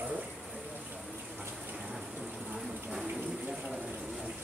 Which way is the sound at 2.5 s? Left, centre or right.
Centre.